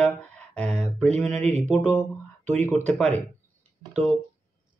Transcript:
Preliminary রিপোর্টও তৈরি করতে পারে। তো।